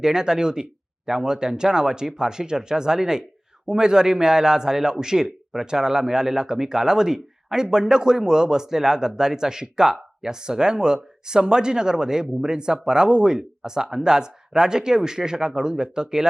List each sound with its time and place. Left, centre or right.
0.0 s a man's voice: centre